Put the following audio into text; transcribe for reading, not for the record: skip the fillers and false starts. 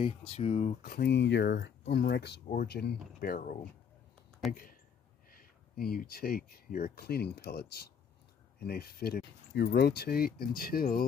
To clean your Umarex Origin barrel, and you take your cleaning pellets and they fit in. You rotate until